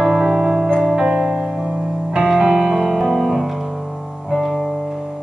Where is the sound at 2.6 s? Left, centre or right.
Centre.